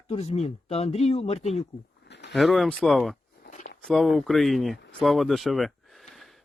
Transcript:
Змін та Андрію Мартинюку. Героям слава! Слава Україні! Слава ДШВ!